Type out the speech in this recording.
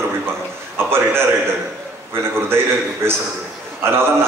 பிடிப்பாங்க. அப்பா ரிட்டையர் ஆகிட்டாரு. இப்போ எனக்கு ஒரு தைரியம் இருக்குது பேசுறது. அதனால தான்.